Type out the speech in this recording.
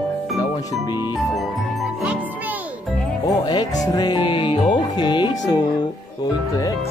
That one should be for X-ray. Oh, X-ray. Okay, so going to